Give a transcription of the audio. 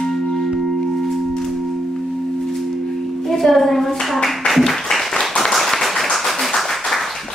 ありがとうございました。